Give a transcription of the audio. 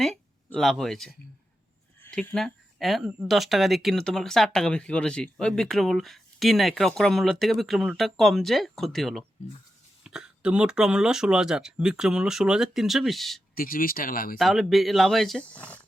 লাভ হয়েছে, ঠিক না? এখন 10 টাকা দিয়ে কিনে তোমার কাছে 8 টাকা বিক্রি করেছি, ওই বিক্রয় মূল্য কিনে ক্রয় মূল্য থেকে বিক্রয় মূল্যটা কম, যে ক্ষতি হলো। তো মোট ক্রয় মূল্য 16,000, বিক্রয় মূল্য 16,320। 320 টাকা লাভ হয়েছে। তাহলে লাভ হয়েছে।